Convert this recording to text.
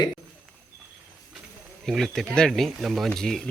ಎಂಗ್ಲು ಪಿದಡ್ನಿ ನಮ್ಮ ಒಂಜಿ.